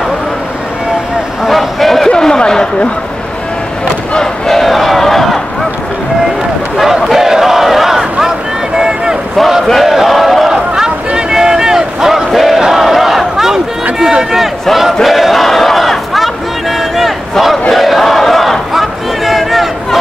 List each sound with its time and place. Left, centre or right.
1.4 s a sound: centre
2.0 s a sound: centre
4.2 s battle cry: centre
6.8 s battle cry: centre
8.7 s boat: centre
9.8 s a sound: centre
11.1 s vehicle: centre
12.3 s battle cry: centre
14.3 s speech: centre
15.0 s crowd: centre
17.6 s battle cry: centre